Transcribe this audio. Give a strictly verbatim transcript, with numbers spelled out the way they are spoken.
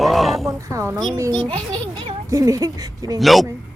บนเขาน้องลิง กินเองได้ไหม กินเองกินเองได้ไหม